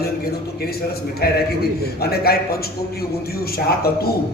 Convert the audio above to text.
કર્યું હતું, કેવી સરસ મીઠાઈ રાખી હતી અને કાંઈ પંચકુટિયું ઊંધિયું શાક હતું.